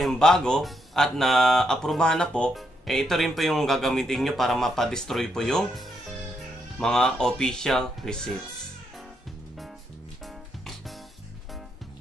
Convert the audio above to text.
Yung bago at na-aprobahan na po, eh ito rin po yung gagamitin nyo para mapa-destroy po yung mga official receipts.